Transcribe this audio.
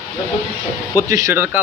2500। এটার।